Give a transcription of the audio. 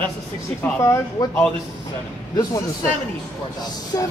That's a 65. 65? What? Oh, this is a 70. This one's a 70 4,000.